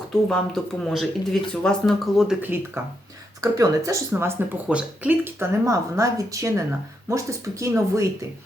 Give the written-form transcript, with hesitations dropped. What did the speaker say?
Хто вам допоможе. І дивіться, у вас на колоди клітка. Скорпіони, це щось на вас не похоже. Клітки та нема, вона відчинена. Можете спокійно вийти.